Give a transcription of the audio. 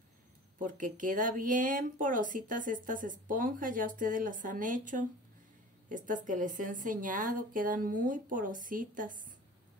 Porque queda bien porositas estas esponjas, ya ustedes las han hecho. Estas que les he enseñado quedan muy porositas.